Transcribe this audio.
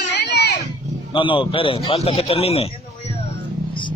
No, no, espere, falta que termine.